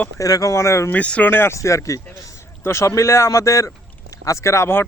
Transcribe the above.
এরকম মানে মিশ্রণে আসছি আর কি। তো সব মিলে আমাদের আজকের আবহাওয়া।